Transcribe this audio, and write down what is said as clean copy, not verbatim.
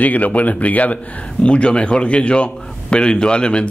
Que lo pueden explicar mucho mejor que yo, pero indudablemente.